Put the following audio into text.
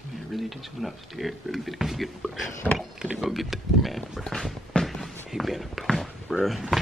Man, really just went upstairs, bro. You better go get it, bro. Better go get that man, bro. He been a punk, bro.